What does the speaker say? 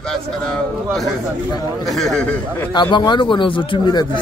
Basa ravo. Pamwe anogona kuzotumira this.